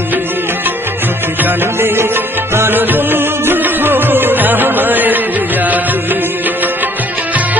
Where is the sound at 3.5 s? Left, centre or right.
Right.